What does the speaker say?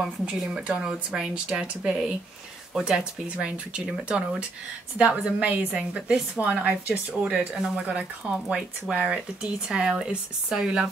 One from Julien Macdonald's range, Dare to Be, or Dare to Be's range with Julien Macdonald. So that was amazing. But this one I've just ordered and oh my god, I can't wait to wear it. The detail is so lovely.